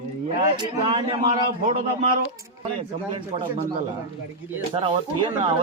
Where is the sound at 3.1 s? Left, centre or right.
Centre.